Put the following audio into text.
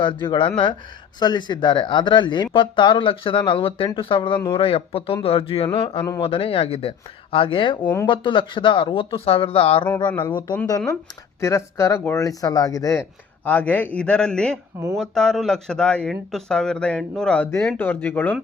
ಅರ್ಜಿಗಳನ್ನು ಸಲ್ಲಿಸಿದ್ದಾರೆ. ಅದರಲ್ಲಿ 26,48,171 ಅರ್ಜಿಯನ್ನು ಅನುಮೋದನೆಯಾಗಿದೆ. ಹಾಗೆ 9,60,641ನ್ನು ತಿರಸ್ಕಾರಗೊಳಿಸಲಾಗಿದೆ. ಹಾಗೆ ಇದರಲ್ಲಿ 36,08,818 ಅರ್ಜಿಗಳು.